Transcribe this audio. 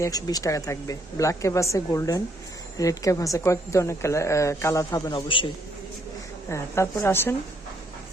120 টাকা থাকবে। Black cap আছে, golden, red cap আছে, কয়েক ধরনের কালার পাবেন অবশ্যই। হ্যাঁ, তারপরে আসেন।